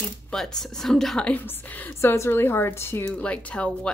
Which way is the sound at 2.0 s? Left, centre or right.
Left.